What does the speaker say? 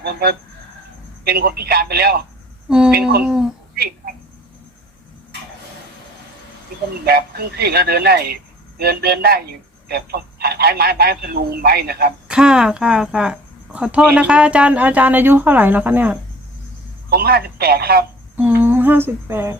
ผมเป็นคนพิการไปแล้ว เป็นคน ซีกครับ เป็นคนแบบครึ่งซีกแล้วเดินได้ เดินได้อยู่แต่ใช้ไม้พยุงไว้นะครับ ค่ะค่ะค่ะขอโทษนะคะ อาจารย์อาจารย์อายุเท่าไหร่แล้วคะเนี่ย ผม58ครับ 58